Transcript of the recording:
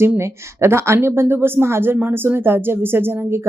ટીમને તથા અન્ય બંદોબસ્તમાં હાજર માણસોને તાજિયા વિસર્જન અંગે.